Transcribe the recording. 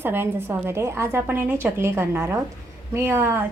सगळ्यांचं स्वागत आहे. आज आपण याने चकली करणार आहोत. मी.